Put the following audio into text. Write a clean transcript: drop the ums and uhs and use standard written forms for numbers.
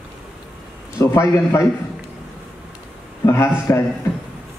So 5 and 5, the hashtag.